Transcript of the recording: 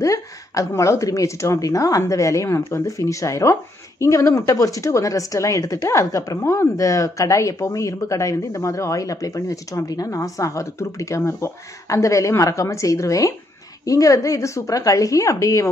அதுக்கு மிளகு திரும்பி வச்சுட்டோம் அப்படின்னா அந்த வேலையும் நமக்கு வந்து ஃபினிஷ் ஆயிரும். இங்கே வந்து முட்டை பொரிச்சிட்டு கொஞ்சம் ரெஸ்ட் எல்லாம் எடுத்துட்டு அதுக்கப்புறமா இந்த கடாய், எப்போவுமே இரும்பு கடாய் வந்து இந்த மாதிரி ஆயில் அப்ளை பண்ணி வச்சுட்டோம் அப்படின்னா நாசம் ஆகாது, துரு பிடிக்காமல் இருக்கும். அந்த வேலையை மறக்காமல் செய்திருவேன். இங்கே வந்து இது சூப்பராக கழுகி அப்படியே.